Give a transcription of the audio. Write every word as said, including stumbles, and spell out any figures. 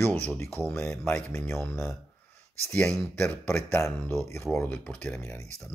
Di come Mike Maignan stia interpretando il ruolo del portiere milanista.